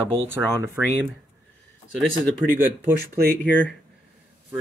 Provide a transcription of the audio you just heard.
Bolts are on the frame. So this is a pretty good push plate here.